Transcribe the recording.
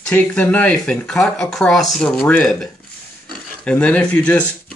Take the knife and cut across the rib. And then if you just